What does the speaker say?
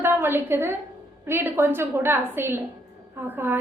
தான் வலிக்குது, வீடு கொஞ்சம் கூட அசையல. ஆஹா,